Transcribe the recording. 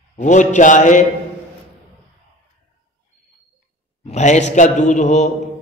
वो चाहे भैंस का दूध हो।